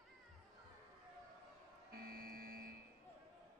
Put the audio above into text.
(no speech)